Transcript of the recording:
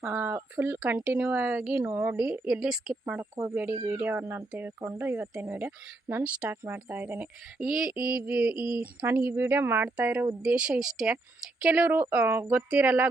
Full continue ಆಗಿ ನೋಡಿ, ಎಲ್ಲಿ ಸ್ಕಿಪ್ ಮಾಡೋಕ್ಕೆ ಹೋಗಬೇಡಿ ವೀಡಿಯೋವನ್ನು ಅಂತ ಹೇಳ್ಕೊಂಡು ಇವತ್ತಿನ ವೀಡಿಯೋ ನಾನು ಸ್ಟಾರ್ಟ್ ಮಾಡ್ತಾಯಿದ್ದೀನಿ. ಈ ಈ ಈ ನಾನು ಈ ವಿಡಿಯೋ ಮಾಡ್ತಾಯಿರೋ ಉದ್ದೇಶ ಇಷ್ಟೇ. ಕೆಲವರು ಗೊತ್ತಿರಲ್ಲ.